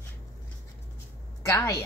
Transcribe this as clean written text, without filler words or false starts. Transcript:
Gaia.